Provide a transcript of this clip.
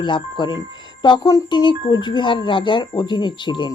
লাভ করেন। তখন তিনি কোচবিহার রাজার অধীনে ছিলেন।